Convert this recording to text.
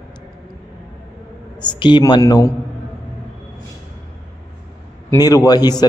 ಸ್ಕೀಮನ್ನು ನಿರ್ವಹಿಸಲು.